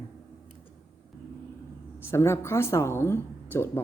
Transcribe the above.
สำหรับข้อ 2 โจทย์บอก